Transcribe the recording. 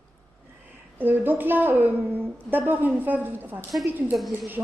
Donc là, d'abord une veuve, enfin très vite une veuve dirigeante.